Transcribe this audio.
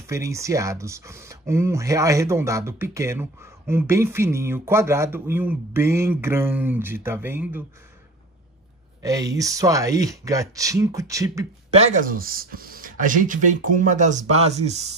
Diferenciados. Um arredondado pequeno, um bem fininho quadrado e um bem grande, tá vendo? É isso aí, Gatinko Tip Pegasus. A gente vem com uma das bases.